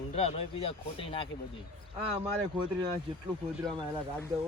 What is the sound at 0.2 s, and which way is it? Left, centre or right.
Speech, centre.